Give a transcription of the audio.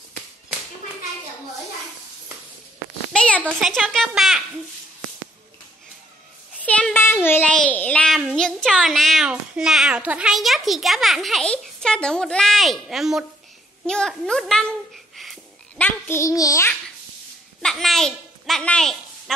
Bây giờ tôi sẽ cho các bạn xem ba người này làm những trò nào là ảo thuật hay nhất thì các bạn hãy cho tớ một like và một nút đăng ký nhé. Bạn này.